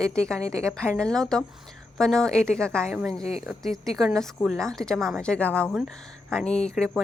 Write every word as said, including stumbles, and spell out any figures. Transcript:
येते का नाही ते काय फायनल नव्हतं, पण येते का काय म्हणजे ती तिकडनं स्कूलला तिच्या मामाच्या गावाहून आणि इकडे.